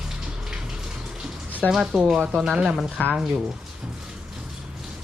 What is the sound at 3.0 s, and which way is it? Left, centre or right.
Speech, left.